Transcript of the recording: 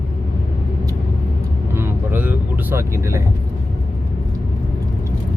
ഇവിടെ ഗുഡ്സാക്കിയിട്ടുണ്ട് അല്ലേ?